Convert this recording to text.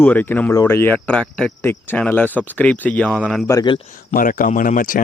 வரைக்கும் நம்மளுடைய tractor tech சேனலை சப்ஸ்கிரைப் செய்யாத நண்பர்கள் மறக்காமல் நம்ம